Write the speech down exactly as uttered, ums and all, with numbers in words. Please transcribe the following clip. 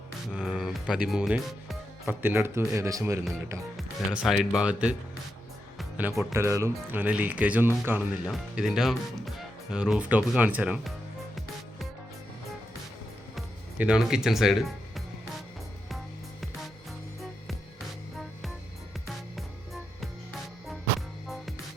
പതിമൂന്ന് പത്തിന്റെ അടുത്ത് ഏകദേശം വരുന്നുണ്ട് കേട്ടോ. വേറെ സൈഡ് ഭാഗത്ത് അങ്ങനെ പൊട്ടലുകളും അങ്ങനെ ലീക്കേജൊന്നും കാണുന്നില്ല. ഇതിന്റെ റൂഫ് ടോപ്പ് കാണിച്ചു തരാം. ഇതാണ് കിച്ചൺ സൈഡ്.